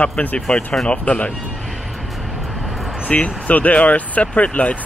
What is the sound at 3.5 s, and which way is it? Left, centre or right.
Speech, left.